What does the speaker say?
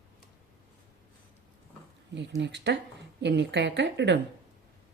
ಈಗ ನೆಕ್ಸ್ಟ್ ಎಣ್ಣೆ ಕಾಯಕ ಇಡೋಣ.